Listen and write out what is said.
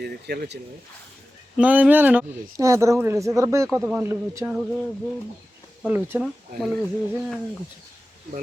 খেয়াল হচ্ছে না। না, আমি আনে না। হ্যাঁ, তারা ঘুরে এসেছে। তারা কত বান্ডল হচ্ছে আর ভালো হচ্ছে না, ভালো বেশি বেশি করছে।